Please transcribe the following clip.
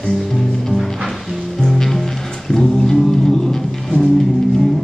(no speech)